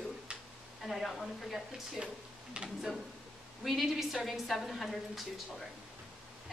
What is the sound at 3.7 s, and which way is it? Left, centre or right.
A woman's voice, centre.